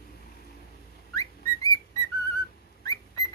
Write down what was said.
(no speech)